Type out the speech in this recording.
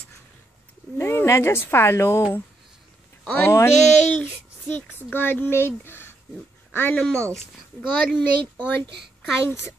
Dali na, just follow. On day 6, God made animals. God made all kinds.